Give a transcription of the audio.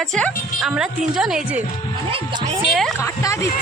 আছে আমরা তিনজন, এই যে মানে গায়ে কাটা দিচ্ছে।